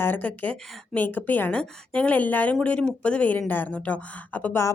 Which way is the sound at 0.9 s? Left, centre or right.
Left.